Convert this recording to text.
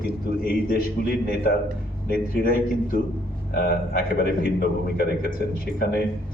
কিন্তু এই দেশগুলির নেতা নেত্রীরাই কিন্তু একেবারে ভিন্ন ভূমিকা রেখেছেন। সেখানে।